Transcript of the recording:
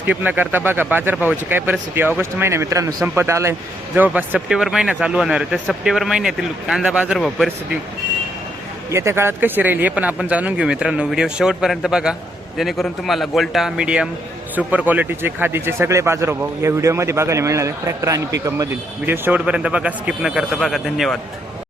Skip न करता बघा. बाजारभावाची काय परिस्थिती. ऑगस्ट महिना मित्रांनो संपत आलाय, जवळपास सप्टेंबर महिना चालू होणार आहे. तर सप्टेंबर महिन्यातील कांदा बाजारभाव परिस्थिती येत्या काळात कशी राहील हे पण आपण जाणून घेऊ मित्रांनो. व्हिडिओ शेवटपर्यंत बघा, जेणेकरून तुम्हाला गोल्टा, मीडियम, सुपर क्वालिटीचे, खादीचे सगळे बाजारभाव या व्हिडिओमध्ये बघायला मिळणार आहे. ट्रॅक्टर आणि पिकअपमधील व्हिडिओ शेवटपर्यंत बघा, स्किप न करता बघा. धन्यवाद.